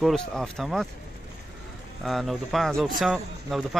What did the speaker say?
Скорость автомат 95 000 95.